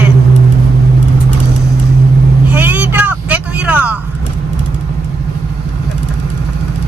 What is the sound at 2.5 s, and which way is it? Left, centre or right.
Vehicle, centre.